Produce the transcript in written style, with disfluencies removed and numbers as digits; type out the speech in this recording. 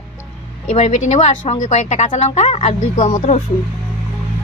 এবারে বেটে নেবো, আর সঙ্গে কয়েকটা কাঁচা লঙ্কা আর 2 কোয়া মতো রসুন।